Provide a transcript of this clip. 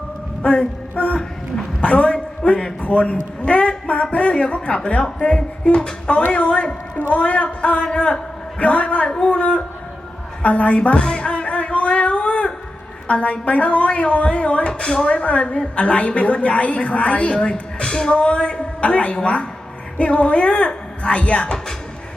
เอ้ย ไป โอ้ย แปลกคน เอ๊ะ มาแป๊บเดียวก็กลับไปแล้ว เอ้ยโอ้ยโอ้ยโอ้ยอ่ะอ่านอ่ะโอ้ยอ่านอู้นะ อะไรบ้าง ไอ้ไอ้ไอ้โอ้ย อะไรไป โอ้ยโอ้ยโอ้ยโอ้ยอ่านนี่ อะไรไม่เข้าใจ ไม่เข้าใจเลย โอ้ย อะไรวะ โอ้ยอ่ะ ใครอ่ะ